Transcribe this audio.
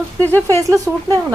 तिच्या फेसला सूट नाही होणार.